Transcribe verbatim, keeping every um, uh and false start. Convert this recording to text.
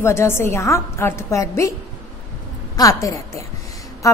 वजह से यहाँ अर्थक्वेक भी आते रहते हैं।